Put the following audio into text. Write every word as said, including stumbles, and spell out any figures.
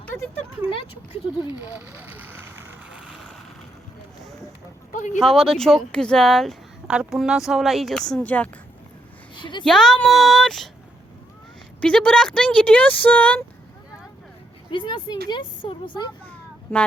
Dedik de piller çok kötü duruyor. Bak yine gidiyor. Hava da çok güzel. Artık bundan sonra havalar iyice ısınacak. Şurası- Yağmur! Bizi bıraktın gidiyorsun. Biz nasıl ineceğiz sormasayım.